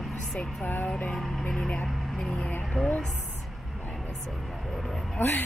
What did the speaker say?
St. Cloud and Minneapolis. Why am I saying that word right now?